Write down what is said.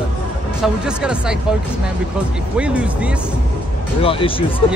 So we just got to stay focused, man, because if we lose this, we got issues.